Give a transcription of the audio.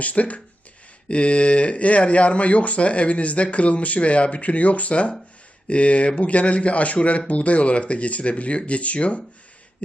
Eğer yarma yoksa evinizde kırılmışı veya bütünü yoksa bu genellikle aşurelik buğday olarak da geçiyor.